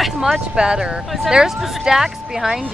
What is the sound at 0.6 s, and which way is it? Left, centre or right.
Speech, centre.